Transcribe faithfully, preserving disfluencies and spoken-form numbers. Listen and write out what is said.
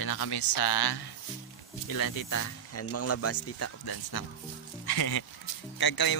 Na kami sa ilan tita and manglabas tita of dance now. Kag kami.